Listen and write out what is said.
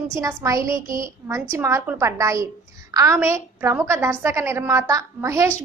స్మైలీకి మంచి మార్కులు పడ్డాయి. ఆమె ప్రముఖ దర్శక నిర్మాత మహేష్.